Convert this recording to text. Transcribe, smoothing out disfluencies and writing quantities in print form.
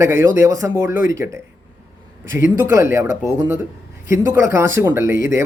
കയ്യിലോ ദേവസ്വം ബോർഡിലോ ഇരിക്കട്ടെ, പക്ഷേ ഹിന്ദുക്കളല്ലേ അവിടെ പോകുന്നത്? ഹിന്ദുക്കളെ കാശ് കൊണ്ടല്ലേ ഈ